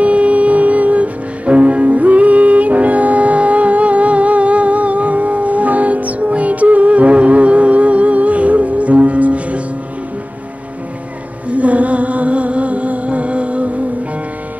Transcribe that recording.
We know what we do. Love.